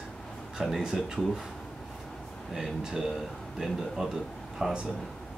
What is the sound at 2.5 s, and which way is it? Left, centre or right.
Speech, centre.